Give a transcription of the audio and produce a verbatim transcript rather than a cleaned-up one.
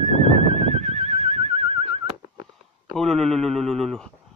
Улю-лю-лю-лю-лю-лю.